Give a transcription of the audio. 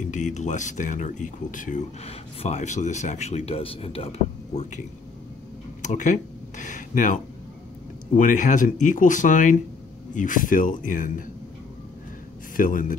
indeed less than or equal to 5. So this actually does end up working. Okay? Now, when it has an equal sign, you fill in the